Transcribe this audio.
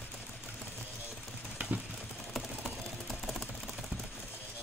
(no speech)